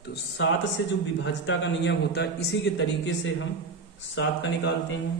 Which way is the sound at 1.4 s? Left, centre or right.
Left.